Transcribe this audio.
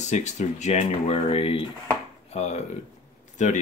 6th through January 30th.